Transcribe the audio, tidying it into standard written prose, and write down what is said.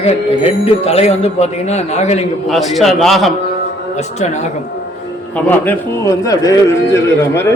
ரெண்டு தலை வந்து பார்த்தீங்கன்னா நாகலிங்க பூ. அஷ்டநாகம். அஷ்டநாகம். ஆமாம், அப்படியே பூ வந்து அப்படியே விரிஞ்சிருக்கிற மாதிரி.